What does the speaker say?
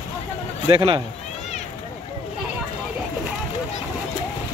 देखना है।